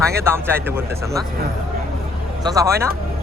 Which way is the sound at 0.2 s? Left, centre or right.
Centre.